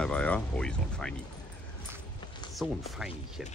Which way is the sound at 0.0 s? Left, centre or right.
Centre.